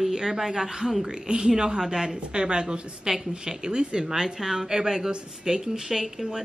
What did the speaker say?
Everybody got hungry, and you know how that is. Everybody goes to Steak and Shake. At least in my town, everybody goes to Steak and Shake and